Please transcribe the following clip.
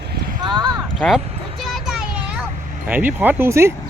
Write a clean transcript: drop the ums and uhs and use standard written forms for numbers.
พ่อ ครับ หนูเจอใจแล้ว ไหนพี่พอดดูสิ